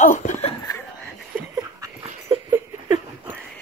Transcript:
Oh.